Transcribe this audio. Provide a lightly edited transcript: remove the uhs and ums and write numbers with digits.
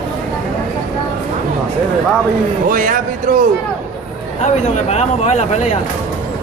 Oye, papi. Oye, árbitro. Árbitro, que pagamos para ver la pelea.